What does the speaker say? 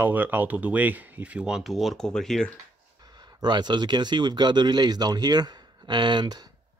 Out of the way if you want to work over here. Right, so as you can see, we've got the relays down here, and